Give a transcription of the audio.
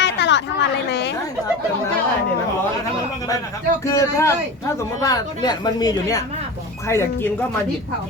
ตลอดทั้งวันเลยไหม ได้ครับเติมน้ำได้เนี่ยน้ำร้อน คือถ้าสมมติว่าเนี่ยมันมีอยู่เนี่ย ใครอยากกินก็มาหยิบ